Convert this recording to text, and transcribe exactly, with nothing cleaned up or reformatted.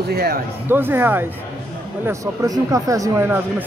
doze reais. doze reais. Olha só, preço de um cafezinho aí nas grandes.